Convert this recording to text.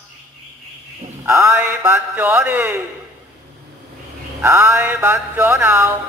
Ai bán chó đi? Ai bán chó nào?